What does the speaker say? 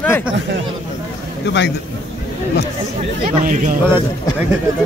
त्यो बाइक।